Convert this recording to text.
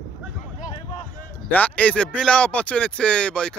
That is a brilliant opportunity, but you